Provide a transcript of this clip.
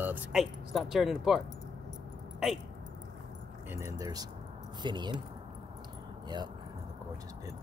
Hey, stop tearing it apart. Hey! And then there's Finian. Yep, another gorgeous pit.